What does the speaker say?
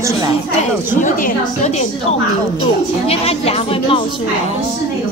出来，对，有点透明度，因为它芽会冒出来。